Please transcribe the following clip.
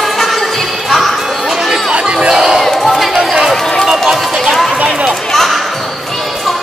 무릎이 빠지면 무릎만 빠질 때까지 기다려.